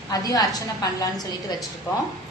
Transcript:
அதையும் அர்ச்சனை பண்ணலான்னு சொல்லிட்டு வச்சுருக்கோம்.